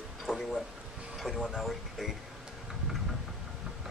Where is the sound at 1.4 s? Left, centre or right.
Centre.